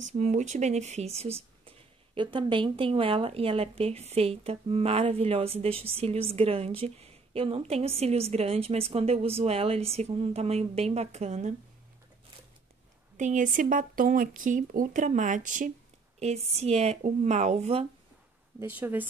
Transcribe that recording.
Multibenefícios. Eu também tenho ela e ela é perfeita, maravilhosa, deixa os cílios grandes. Eu não tenho cílios grandes, mas quando eu uso ela, eles ficam num tamanho bem bacana. Tem esse batom aqui, Ultra Matte. Esse é o Malva. Deixa eu ver se